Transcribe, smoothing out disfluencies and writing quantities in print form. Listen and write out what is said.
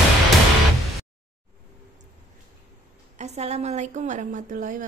Assalamualaikum warahmatullahi.